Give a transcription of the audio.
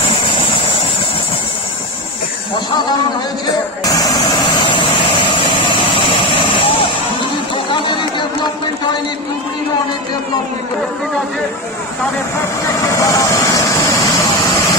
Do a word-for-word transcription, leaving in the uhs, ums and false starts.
অসাধারণ হয়েছে। শুধু দোকানেরই ডেভেলপমেন্ট হয়নি, তুবড়িরও অনেক ডেভেলপমেন্ট উপস্থিত আছে। তাদের প্রত্যেককে।